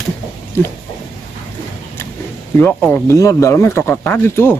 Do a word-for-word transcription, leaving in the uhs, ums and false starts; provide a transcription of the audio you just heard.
Ya Allah, bener dalamnya coklat tadi tuh.